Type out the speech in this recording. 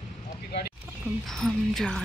अब हम जा।